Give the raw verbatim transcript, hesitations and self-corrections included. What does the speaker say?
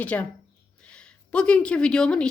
Bugünkü videomun